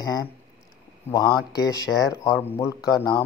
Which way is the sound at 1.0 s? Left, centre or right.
Centre.